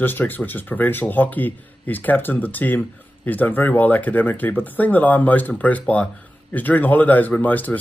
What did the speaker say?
Districts, which is provincial hockey. He's captained the team. He's done very well academically. But the thing that I'm most impressed by is during the holidays when most of his